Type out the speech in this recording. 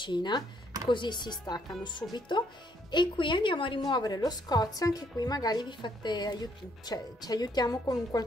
Così si staccano subito. E qui andiamo a rimuovere lo scotch, anche qui magari vi fate cioè, ci aiutiamo con un